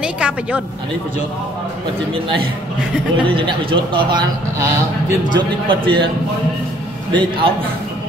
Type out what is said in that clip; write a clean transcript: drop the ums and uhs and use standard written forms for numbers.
នេះការប្រយុទ្ធ អានេះប្រយុទ្ធពិតជាមានន័យព្រោះយើងជាអ្នកប្រយុទ្ធដល់បានអាពានប្រយុទ្ធនេះពិតជាដេកអោប។